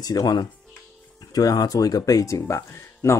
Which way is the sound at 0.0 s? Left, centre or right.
Left.